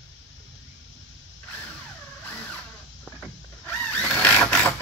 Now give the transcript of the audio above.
(no speech)